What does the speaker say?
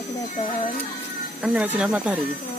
Kelihatan. Kan kena sinar matahari.